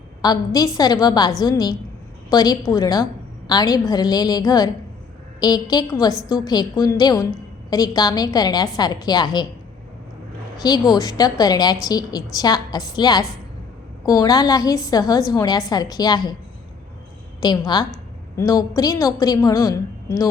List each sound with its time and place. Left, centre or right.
0.2 s a woman's voice: centre
10.6 s a woman's voice: centre
17.4 s a woman's voice: centre